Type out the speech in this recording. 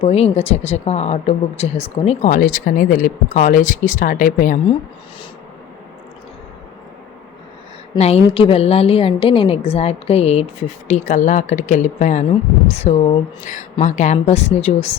పోయి ఇంకా చకచక ఆటో బుక్ చేసుకొని కాలేజ్కి అనేది కాలేజ్కి స్టార్ట్ అయిపోయాము. 9కి వెళ్ళాలి అంటే నేను ఎగ్జాక్ట్గా 8:50 కల్లా అక్కడికి వెళ్ళిపోయాను. సో మా క్యాంపస్ని చూస్తే.